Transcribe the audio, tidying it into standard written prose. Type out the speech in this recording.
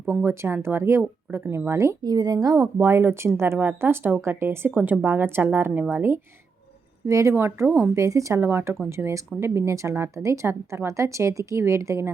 పొంగు వచ్చేంత వరకు ఉడకనివ్వాలి. ఈ విధంగా ఒక బాయిల్ వచ్చిన తర్వాత స్టవ్ కట్టేసి కొంచెం బాగా చల్లారనివ్వాలి. వేడి వాటర్ వంపేసి చల్ల వాటర్ కొంచెం వేసుకుంటే బిన్నె చల్లారుతుంది. తర్వాత చేతికి వేడి తగిన.